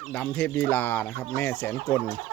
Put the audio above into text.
ดำเทพลีลานะครับ แม่แสนกล